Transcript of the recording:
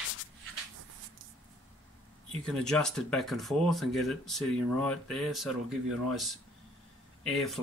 You can adjust it back and forth and get it sitting right there, so it'll give you a nice airflow.